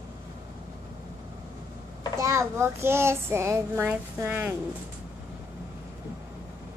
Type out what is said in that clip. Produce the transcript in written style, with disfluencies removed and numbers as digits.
Dad, Lucas is my friend.